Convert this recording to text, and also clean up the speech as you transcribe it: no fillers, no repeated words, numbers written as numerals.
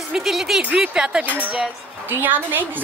Midilli değil, büyük bir ata bineceğiz. Dünyanın en güzel